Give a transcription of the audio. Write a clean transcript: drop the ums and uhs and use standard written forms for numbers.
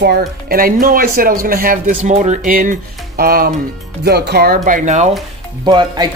And I know I said I was going to have this motor in the car by now, but I